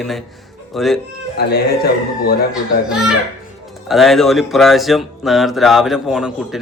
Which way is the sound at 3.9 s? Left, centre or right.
Centre.